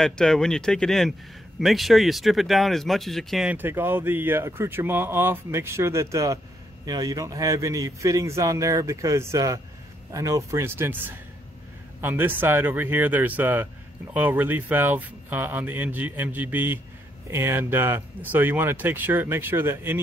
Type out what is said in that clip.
That when you take it in, make sure you strip it down as much as you can. Take all the accoutrement off. Make sure that you know, you don't have any fittings on there, because I know, for instance, on this side over here, there's an oil relief valve on the MGB, and so you want to make sure that any